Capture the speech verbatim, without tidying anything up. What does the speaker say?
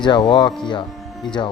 ইজা Waqiah ইজা।